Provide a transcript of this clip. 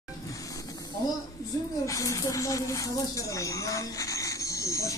Ama üzülmüyorum, sonuçta bunlar benim savaş yaralarım. Yani.